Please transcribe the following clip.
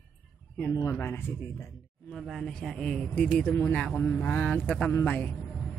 Yan, bumaba na si Tita. Bumaba na siya eh. Dito muna ako magtatambay.